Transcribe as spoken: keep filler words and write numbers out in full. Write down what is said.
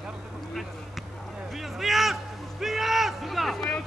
Wyjazd, wyjazd! Wyjazd!